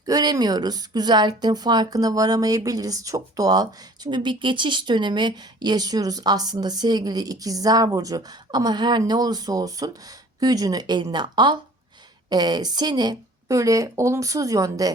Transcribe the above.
Göremiyoruz. Güzelliklerin farkına varamayabiliriz. Çok doğal. Çünkü bir geçiş dönemi yaşıyoruz aslında sevgili İkizler Burcu. Ama her ne olursa olsun gücünü eline al. Seni böyle olumsuz yönde